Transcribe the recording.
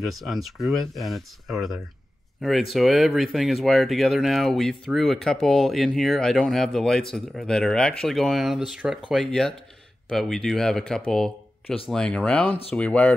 Just unscrew it and it's out of there. All right, so everything is wired together now. We threw a couple in here. I don't have the lights that are actually going on this truck quite yet, but we do have a couple just laying around. So we wired